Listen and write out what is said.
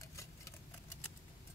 (no speech)